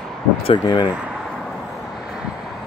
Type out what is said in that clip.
It took me a minute.